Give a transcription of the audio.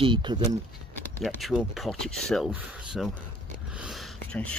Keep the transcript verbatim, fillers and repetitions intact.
Deeper than the actual pot itself, so try and